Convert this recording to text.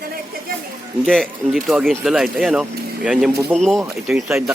Hindi, hindi to against the light. Ayan oh. Yan yung bubong mo. Ito yung side.